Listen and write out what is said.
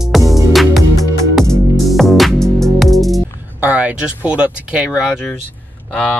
All right, just pulled up to K. Rogers.